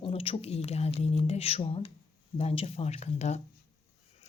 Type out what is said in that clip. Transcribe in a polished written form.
Ona çok iyi geldiğinin de şu an bence farkında.